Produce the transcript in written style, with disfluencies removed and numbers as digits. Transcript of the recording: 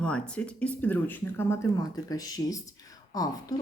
20 із підручника Математика 6, автор.